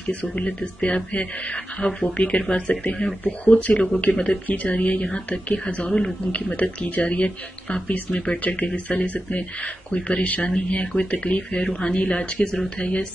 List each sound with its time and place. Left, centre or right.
0.1 s speech: left
5.1 s speech: left